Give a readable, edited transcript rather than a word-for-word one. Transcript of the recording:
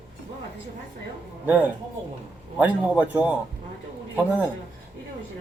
무화과 드셔봤어요? 네. 처음 먹어봐요. 많이 먹어봤죠. 아, 저 우리 저는 이래훈 씨는.